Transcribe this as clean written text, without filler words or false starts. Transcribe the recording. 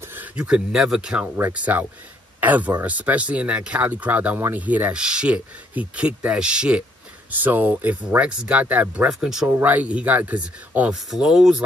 You could never count Reks out, ever, especially in that Cali crowd that want to hear that shit. He kicked that shit. So if Reks got that breath control right, he got, because on flows,